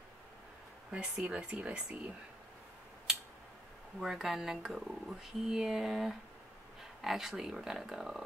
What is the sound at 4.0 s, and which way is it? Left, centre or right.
Speech, centre.